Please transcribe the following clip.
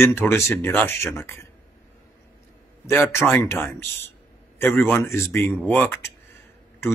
दिन थोड़े से निराशाजनक हैं। They are trying times. Everyone is being worked to